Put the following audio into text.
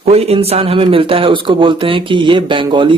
कोई इंसान हमें मिलता है उसको बोलते हैं कि ये बंगाली।